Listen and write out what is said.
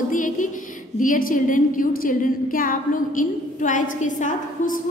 बोलती है कि dear children, cute children, क्या आप लोग इन टॉयज के साथ खुश हो?